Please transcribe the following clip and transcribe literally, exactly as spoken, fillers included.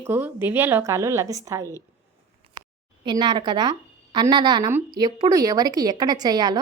మీకు దివ్యలోకాలు లభిస్తాయి. విన్నారు కదా, అన్నదానం ఎప్పుడు ఎవరికి ఎక్కడ చేయాలో.